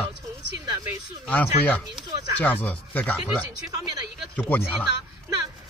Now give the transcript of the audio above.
重庆的美术安徽啊，这样子再赶回来，就过年了。那。